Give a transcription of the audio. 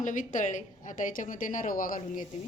वितळले. आता याच्यामध्ये ना रवा घालून घेते मी.